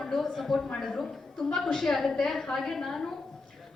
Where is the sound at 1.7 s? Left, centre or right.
Centre.